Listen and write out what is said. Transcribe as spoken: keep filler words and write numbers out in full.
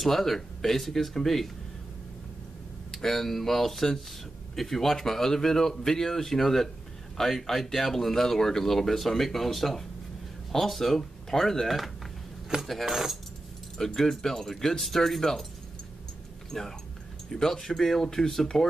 Leather, basic as can be. And well, since if you watch my other video, videos, you know that I, I dabble in leather work a little bit, so I make my own stuff. Also, part of that is to have a good belt, a good sturdy belt. Now, your belt should be able to support